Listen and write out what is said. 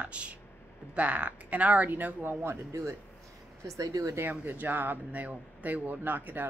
The back. And I already know who I want to do it because they do a damn good job and they will knock it out.